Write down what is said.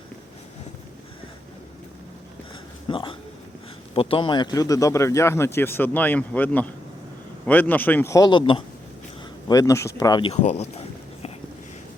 Ну, по тому, як люди добре вдягнуті, все одно їм видно, що їм холодно. Видно, що справді холодно.